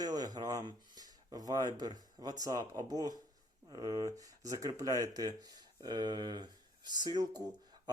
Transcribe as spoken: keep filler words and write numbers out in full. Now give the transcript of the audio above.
Telegram, Viber, WhatsApp або е, закріпляєте е, ссылку.